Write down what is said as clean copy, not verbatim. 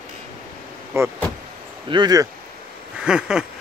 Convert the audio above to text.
Вот. Люди.